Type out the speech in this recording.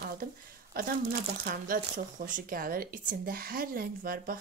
Aldım. Adam buna baxanda çox xoşu gəlir. İçində hər rəng var. Bax.